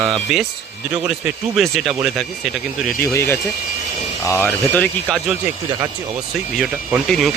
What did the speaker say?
Base, দুটো করে two base যেটা বলে থাকি, সেটা কিন্তু রেডি হয়ে গেছে। আর ভেতরে কি কাজ চলছে একটু দেখাচ্ছি, অবশ্যই ভিডিওটা কন্টিনিউ।